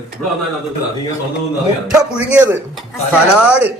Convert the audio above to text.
മുട്ട പുഴുങ്ങിയത്, സലാഡ്.